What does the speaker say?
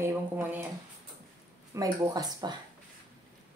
Iwan ko muna yan. May bukas pa.